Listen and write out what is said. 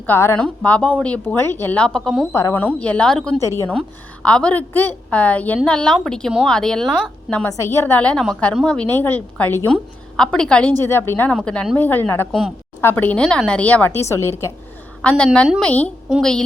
காரணம், பாபாவுடைய புகழ் எல்லா பக்கமும் பரவணும், எல்லாருக்கும் தெரியணும். அவருக்கு என்னெல்லாம் பிடிக்குமோ அதையெல்லாம் நம்ம செய்யறதால நம்ம கர்ம வினைகள் கழியும். அப்படி கழிஞ்சுது அப்படின்னா நமக்கு நன்மைகள் நடக்கும் அப்படின்னு நான் நிறையா வாட்டி சொல்லியிருக்கேன். அந்த நன்மை உங்கள்